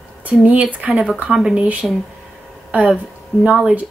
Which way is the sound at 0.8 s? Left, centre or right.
Right.